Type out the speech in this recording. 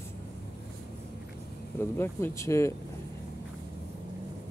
Разбрахме, че